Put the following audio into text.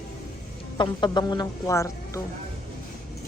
Pampabango ng kwarto.